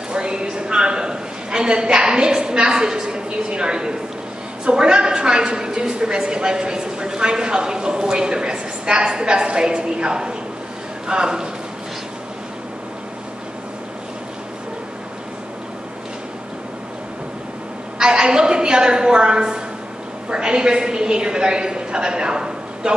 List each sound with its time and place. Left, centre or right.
0.1 s a sound: right
4.6 s a woman's voice: right
17.9 s a woman's voice: right